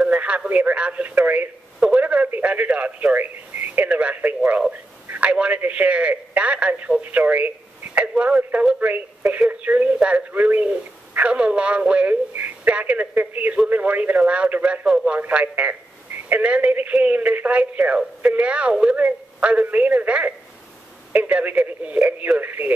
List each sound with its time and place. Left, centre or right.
0.0 s speech: centre
1.9 s radio: centre
4.4 s a man's voice: centre